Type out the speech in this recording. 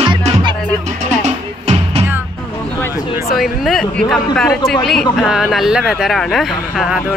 So ഇന്ന് comparatively നല്ല വെതറാണ്. അതുകൊണ്ട്.